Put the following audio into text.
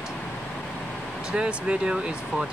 Today's video is for